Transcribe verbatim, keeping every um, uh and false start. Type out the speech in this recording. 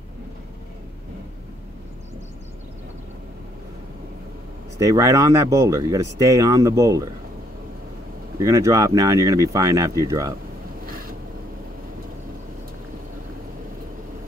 Stay right on that boulder. You gotta stay on the boulder. You're gonna drop now and you're gonna be fine after you drop.